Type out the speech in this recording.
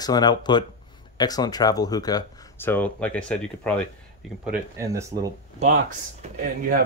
Excellent output, excellent travel hookah. So like I said, you can put it in this little box and you have